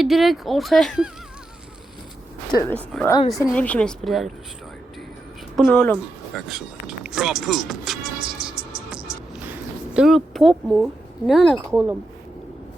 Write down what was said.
Direkt ortaya. Tövbe estağfurullah. Oğlum sen ne biçim espriler? Bu ne oğlum? Excellent. Draw poop. Dur, pop mu? Ne alaka oğlum?